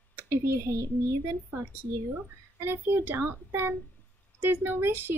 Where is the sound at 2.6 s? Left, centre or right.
Right.